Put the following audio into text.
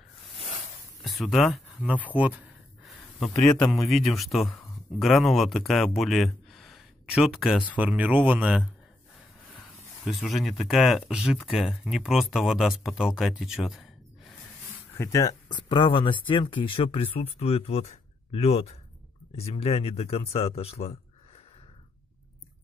Сюда, на вход. Но при этом мы видим, что гранула такая более четкая, сформированная. То есть уже не такая жидкая, не просто вода с потолка течет. Хотя справа на стенке еще присутствует вот лед. Земля не до конца отошла.